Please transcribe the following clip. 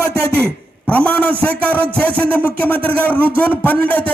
తేదీ ప్రమాణం స్వీకారం చేసింది ముఖ్యమంత్రి గారు జూన్ 12వ తేదీ.